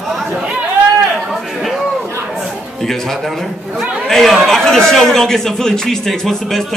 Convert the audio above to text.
You guys hot down there? Hey, after the show, we're gonna get some Philly cheesesteaks. What's the best place?